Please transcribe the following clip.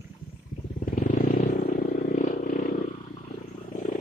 (no speech)